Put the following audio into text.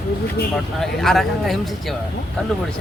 ఆ రకంగా హింసించేవాడు, కళ్ళు పొడిచేవాడు.